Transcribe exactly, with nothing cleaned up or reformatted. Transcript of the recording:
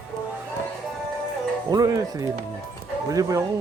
오늘 드린 올리브영.